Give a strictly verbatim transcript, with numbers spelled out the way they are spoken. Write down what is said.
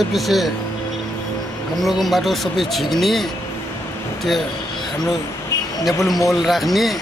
पछि गमलाको माटो सबै झिक्ने, त्यो हाम्रो नेपाली मल राख्ने।